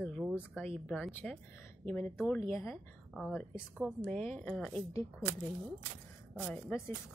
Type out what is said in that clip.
रोज़ का ये ब्रांच है, ये मैंने तोड़ लिया है और इसको मैं एक डिग खोद रही हूँ। बस इसको।